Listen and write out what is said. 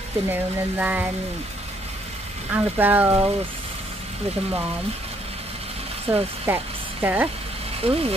Afternoon, and then Annabelle's with her mom. So it's Dexter. Ooh,